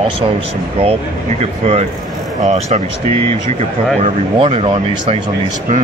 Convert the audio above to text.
Also some gulp. You could put Stubby Steve's. You could put whatever you wanted on these things, on these spoons.